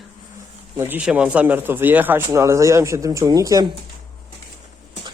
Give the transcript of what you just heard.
No dzisiaj mam zamiar to wyjechać, no ale zająłem się tym ciągnikiem.